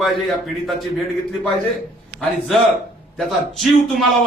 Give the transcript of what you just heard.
पाहिजे, या पीडिताची भेट घेतली पाहिजे आणि जर त्याचा जीव तुम्हाला.